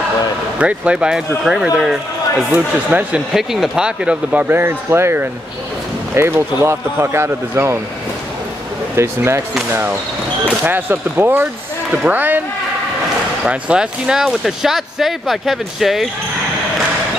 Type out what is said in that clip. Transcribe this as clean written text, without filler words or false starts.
Great play by Andrew Kramer there, as Luke just mentioned, picking the pocket of the Barbarians player and able to loft the puck out of the zone. Jason Maxey now with the pass up the boards to Brian. Brian Slasky now with the shot saved by Kevin Shea.